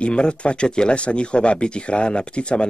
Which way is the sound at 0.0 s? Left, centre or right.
Left.